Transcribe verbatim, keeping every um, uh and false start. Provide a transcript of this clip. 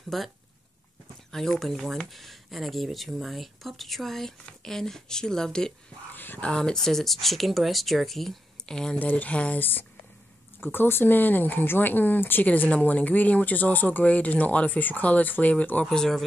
But I opened one and I gave it to my pup to try, and she loved it. Um, it says it's chicken breast jerky and that it has glucosamine and chondroitin. Chicken is the number one ingredient, which is also great. There's no artificial colors, flavors, or preservatives.